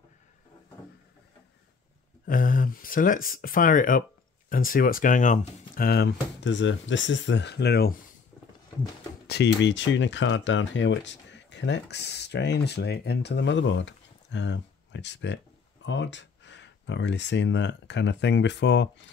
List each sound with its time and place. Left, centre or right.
2.2 s speech: left
9.3 s speech: left